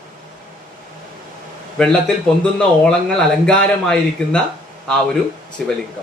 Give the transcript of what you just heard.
വെള്ളത്തിൽ പൊന്തുന്ന ഓളങ്ങൾ അലങ്കാരമായിരിക്കുന്ന ആ ഒരു ശിവലിംഗം.